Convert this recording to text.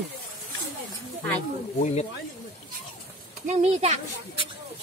ตาย อุ้ย เม็ด ยังมีจ้ะ